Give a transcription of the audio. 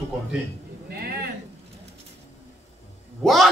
To contain. Amen. What?